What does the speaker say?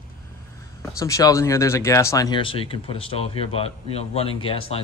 Some shelves in here. There's a gas line here, so you can put a stove here, but you know, running gas lines.